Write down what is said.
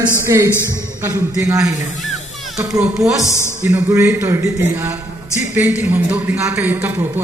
Stage ka lhun teng ahile, ka propose inaugurator ding tia, chi painting hongdoh dinga ka propose.